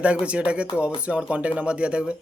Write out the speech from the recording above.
থাকবে ছেলেটাকে, তো অবশ্যই আমার কন্ট্যাক্ট নাম্বার দেওয়া থাকবে।